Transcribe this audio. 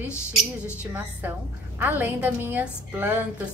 Bichinhos de estimação, além das minhas plantas.